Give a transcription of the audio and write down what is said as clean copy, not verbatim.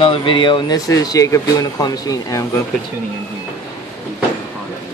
Another video, and this is Jacob doing a claw machine, and I'm going to put Toonie in here.